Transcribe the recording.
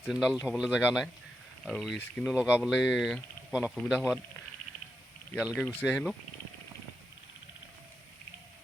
ষ্টেণ্ডডাল থ'বলৈ জেগা নাই আৰু স্ক্ৰীনো লগাবলৈ অকণমান অসুবিধা হোৱাত ইয়ালৈকে গুচি আহিলোঁ।